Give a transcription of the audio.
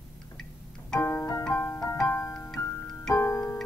(no speech)